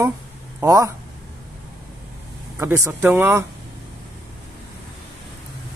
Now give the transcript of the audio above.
Ó. Cabeçotão lá, ó.